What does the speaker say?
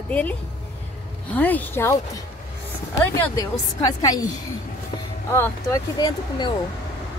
Dele. Ai, que alta. Ai, meu Deus, quase caí. Ó, tô aqui dentro com o meu.